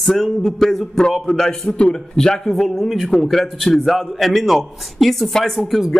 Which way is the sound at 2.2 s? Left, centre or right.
Centre.